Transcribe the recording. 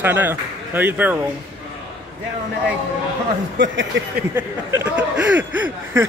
I know. No, he's barrel rolling. Down on the apron.